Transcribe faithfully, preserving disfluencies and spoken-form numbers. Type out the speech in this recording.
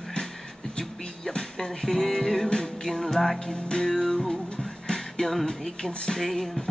That you be up in here looking like you do? You're making staying.